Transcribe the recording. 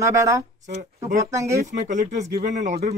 Sunabeda to Sir, but Pottangi. If my collector has given an order.